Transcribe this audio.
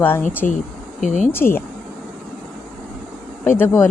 വാങ്ങി ചെയ്യിക്കുകയും ചെയ്യാം. അപ്പോൾ ഇതുപോലെ.